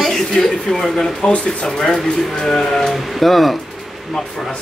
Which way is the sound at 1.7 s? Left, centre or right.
Centre.